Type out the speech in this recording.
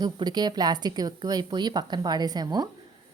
ఇప్పటికే ప్లాస్టిక్ ఎక్కువైపోయి పక్కన పాడేసాము.